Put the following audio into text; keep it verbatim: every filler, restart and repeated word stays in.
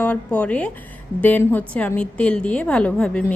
পরে দেন হচ্ছে আমি তেল দিয়ে ভালোভাবে।